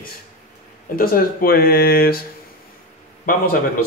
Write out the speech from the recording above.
Entonces, pues, vamos a ver los